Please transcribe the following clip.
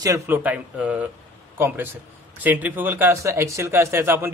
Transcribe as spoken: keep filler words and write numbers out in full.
Flow type compressor. Centrifugal काय असतं, axial काय असतं, याचा आपण.